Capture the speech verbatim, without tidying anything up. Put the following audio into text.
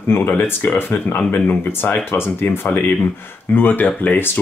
Oder letztgeöffneten Anwendungen gezeigt, was in dem Falle eben nur der Play Store.